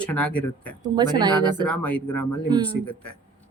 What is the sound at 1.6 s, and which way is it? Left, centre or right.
Speech, centre.